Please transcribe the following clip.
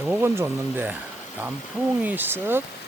계곡은 좋는데 단풍이 썩.